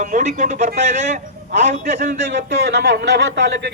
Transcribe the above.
ಮೂಡಿಕೊಂಡು ಬರ್ತಾ ಇದೆ. ಆ ಉದ್ದೇಶದಿಂದ ಇವತ್ತು ನಮ್ಮ ಹುಮನಾಬಾದ್ ತಾಲೂಕಿಗೆ.